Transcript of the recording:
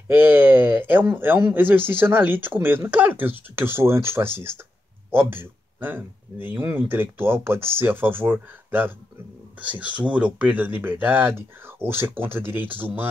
É um exercício analítico mesmo. É claro que eu sou antifascista, óbvio, né? Nenhum intelectual pode ser a favor da censura ou perda de liberdade, ou ser contra direitos humanos.